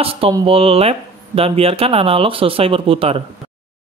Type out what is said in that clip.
Tombol lap dan biarkan analog selesai berputar.